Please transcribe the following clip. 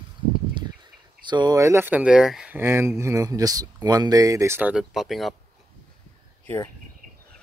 So I left them there, and just one day they started popping up here.